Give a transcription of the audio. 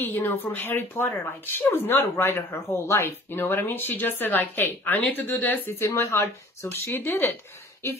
You know, from Harry Potter, like, she was not a writer her whole life, you know what I mean? She just said like, hey, I need to do this, it's in my heart, so she did it. If